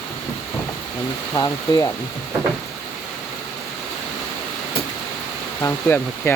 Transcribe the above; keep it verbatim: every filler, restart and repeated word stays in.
มันทางเปื้อน ทางเปื้อนผักแค.